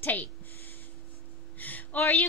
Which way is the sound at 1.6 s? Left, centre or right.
Left.